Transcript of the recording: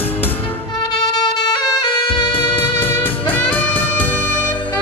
(no speech)